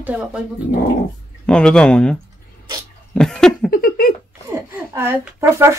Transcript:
Tutaj łapać, bo tu. No. No wiadomo, nie? Ale.